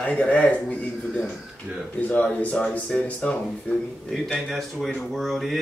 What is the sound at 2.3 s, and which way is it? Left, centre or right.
A man's voice, left.